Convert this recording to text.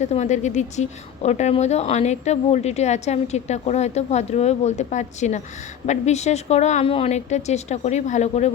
তোমাদেরকে দিচ্ছি, ওটার মধ্যে অনেকটা ভুল ত্রুটি আছে, আমি ঠিকঠাক করে হয়তো ভদ্রভাবে বলতে পারছি না, বাট বিশ্বাস করো আমি অনেকটা চেষ্টা করি ভালো করে।